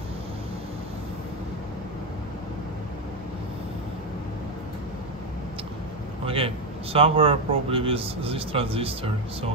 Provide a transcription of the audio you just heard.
Okay, somewhere probably with this transistor. So